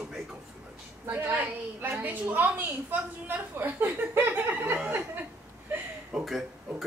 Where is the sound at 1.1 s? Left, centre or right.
Right.